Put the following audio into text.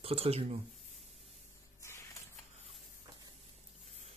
Très très humain.